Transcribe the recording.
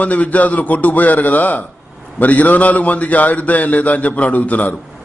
మంది విద్యార్థులు కొట్టుకుపోయారు కదా, మరి 24 మందికి ఆయుర్దాయం లేదా అని చెప్పి అడుగుతున్నారు.